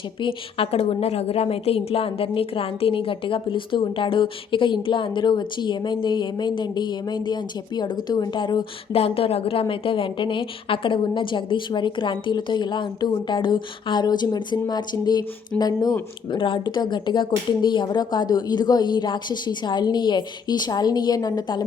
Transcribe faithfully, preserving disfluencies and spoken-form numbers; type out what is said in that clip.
చెప్పి అక్కడ ఉన్న రఘురామ్ అయితే ఇంట్లో అందరినీ క్రాంతిని గట్టిగా పిలుస్తూ ఉంటాడు. ఇక ఇంట్లో అందరూ వచ్చి ఏమైంది ఏమైందండి ఏమైంది అని చెప్పి అడుగుతూ ఉంటారు. దాంతో రఘురామ్ అయితే వెంటనే అక్కడ ఉన్న జగదీశ్వరి క్రాంతిలతో ఇలా అంటూ ఉంటాడు. ఆ రోజు మెడిసిన్ మార్చింది, నన్ను రాడ్డుతో గట్టిగా కొట్టింది ఎవరో కాదు, ఇదిగో ఈ రాక్షసి శాలినియే, ఈ శాలినియే నన్ను తల.